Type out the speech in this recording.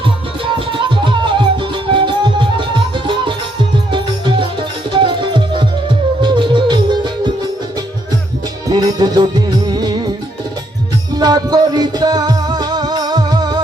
পীড়িত যদি না করিতাম।